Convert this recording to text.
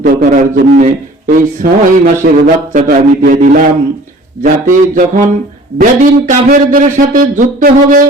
করার জন্য এই 6 মাসের বাচ্চাটা আমি দিয়ে দিলাম, যাতে যখন বেদিন কাফেরদের সাথে যুদ্ধ হবে।